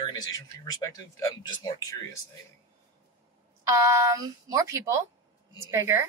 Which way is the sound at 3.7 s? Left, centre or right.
Centre.